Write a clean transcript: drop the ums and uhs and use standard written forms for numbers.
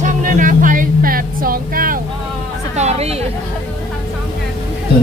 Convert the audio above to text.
ช่องด้วยนะไทย829 สตอรี่